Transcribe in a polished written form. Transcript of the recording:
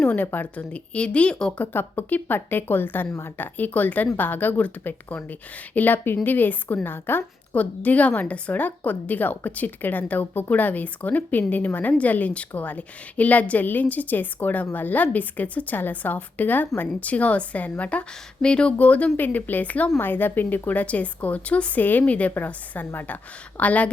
నూనె పడుతుంది. ఇది ఒక కప్పుకి పట్టే కొలత అనమాట. ఈ కొలతను బాగా గుర్తుపెట్టుకోండి. ఇలా పిండి వేసుకున్నాక కొద్దిగా వంట సోడా, కొద్దిగా ఒక చిటికెడంత ఉప్పు కూడా వేసుకొని పిండిని మనం జల్లించుకోవాలి. ఇలా జల్లించి చేసుకోవడం వల్ల బిస్కెట్స్ చాలా సాఫ్ట్గా మంచిగా వస్తాయన్నమాట. మీరు గోధుమ పిండి ప్లేస్లో మైదా పిండి కూడా చేసుకోవచ్చు. సేమ్ ఇదే ప్రాసెస్ అనమాట. అలాగే.